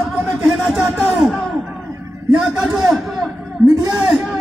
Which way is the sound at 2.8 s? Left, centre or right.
Centre.